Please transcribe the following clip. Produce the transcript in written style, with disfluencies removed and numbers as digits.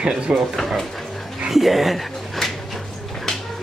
As well, bro. Yeah.